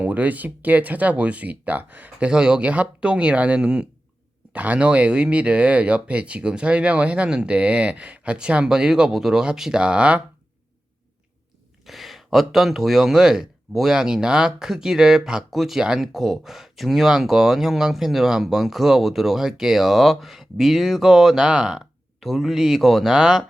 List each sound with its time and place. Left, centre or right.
0.0 s speech: centre
11.9 s speech: centre